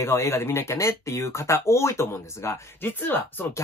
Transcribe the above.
映画を映画で見なきゃねっていう方多いと思うんですが、実はその逆